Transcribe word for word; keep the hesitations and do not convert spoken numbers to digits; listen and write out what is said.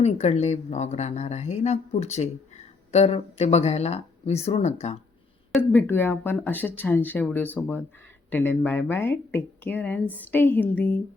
इकडले ब्लॉग राहणार आहे नागपूरचे, तर ते बघायला विसरू नका. परत भेटूया आपण अशाच छानशा व्हिडिओसोबत. Till then, bye bye, take care and stay healthy.